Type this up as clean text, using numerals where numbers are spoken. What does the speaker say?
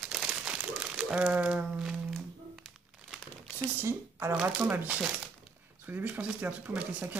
Ceci. Alors attends ma bichette. Parce qu'au début je pensais que c'était un truc pour mettre les sacs à